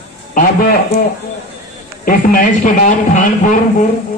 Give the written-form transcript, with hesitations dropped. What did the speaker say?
अब इस मैच के बाद खानपुर।